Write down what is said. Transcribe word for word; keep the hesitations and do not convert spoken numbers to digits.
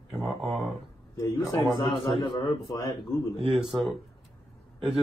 In my uh, Yeah, you were saying designs I never heard before. I had to Google it. Yeah, so it just.